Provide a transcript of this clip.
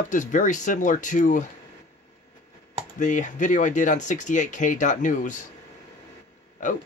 Is very similar to the video I did on 68k.news. Oh,